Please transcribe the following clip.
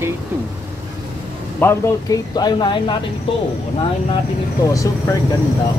K2. Bundle K2, ay unahin natin ito. Unahin natin ito. Super ganda.